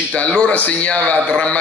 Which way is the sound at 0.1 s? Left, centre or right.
Left.